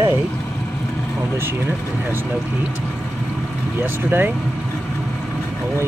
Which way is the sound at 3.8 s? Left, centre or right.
Right.